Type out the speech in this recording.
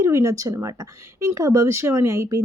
మీరు వినొచ్చు అనమాట. ఇంకా భవిష్యవాణి అయిపోయింది.